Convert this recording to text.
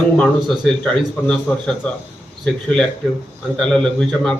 माणूस असेल 40-50 वर्षाचा, सेक्शुअल ॲक्टिव्ह आणि त्याला लघवीच्या मार्ग.